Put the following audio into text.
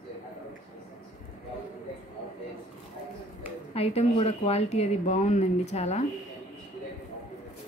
Item కూడా quality అది బాగుందండి చాలా.